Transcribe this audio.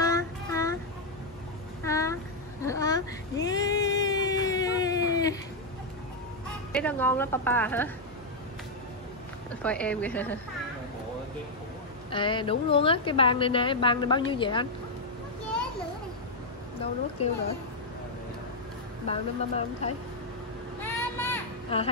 Yeah. Cái đó ngon lắm papa hả? Coi em kìa. À đúng luôn á, cái bàn này nè, bàn này bao nhiêu vậy anh? Đâu nó kêu rồi. Bàn này mama không thấy. Mama. À.